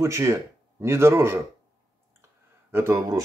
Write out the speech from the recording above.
Случае не дороже этого бруса.